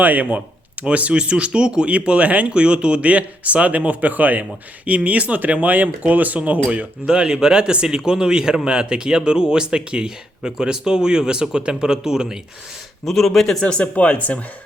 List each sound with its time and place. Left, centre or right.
0.0 s a man's voice: right; by 12.4 s centre
13.1 s speech: centre
13.7 s speech: left